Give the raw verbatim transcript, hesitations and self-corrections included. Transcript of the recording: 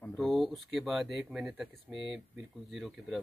तो उसके बाद एक महीने तक इसमें बिल्कुल ज़ीरो के बराबर।